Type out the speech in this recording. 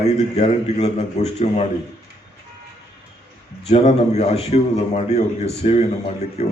5 ಗ್ಯಾರಂಟಿಗಳನ್ನು ಘೋಷಣೆ ಮಾಡಿ ಜನ ನಮಗೆ ಆಶೀರ್ವಾದ ಮಾಡಿ ಅವರಿಗೆ ಸೇವೆಯನ್ನು ಮಾಡಲಿಕ್ಕೆ.